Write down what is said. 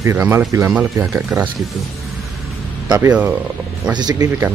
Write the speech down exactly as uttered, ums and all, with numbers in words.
Lebih lama lebih lama lebih agak keras gitu. Tapi ya masih signifikan.